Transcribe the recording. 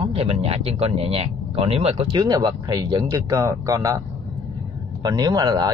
Thì mình nhả chân con nhẹ nhàng. Còn nếu mà có chướng ngại vật thì dẫn chân con đó. Còn nếu mà lỡ.